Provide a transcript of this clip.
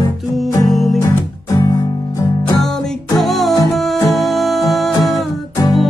তুমি, আমি ক্ষমা।